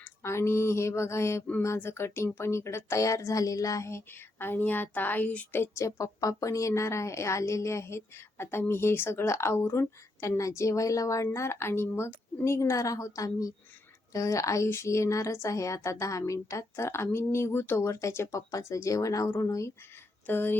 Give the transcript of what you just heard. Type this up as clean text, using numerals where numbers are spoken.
आणि हे बघा, हे माझं कटिंग पण इकडं तयार झालेलं आहे. आणि आता आयुष त्याचे पप्पा पण येणार आहे, आलेले आहेत. आता मी हे सगळं आवरून त्यांना जेवायला वाढणार आणि मग निघणार आहोत आम्ही. तर आयुष येणारच आहे आता 10 मिनिटात, तर आम्ही निघू तोवर त्याच्या पप्पाचं जेवण आवरून होईल. तर.